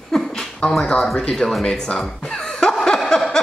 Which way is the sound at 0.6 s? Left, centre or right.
Left.